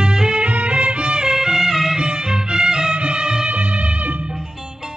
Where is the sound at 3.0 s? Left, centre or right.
Right.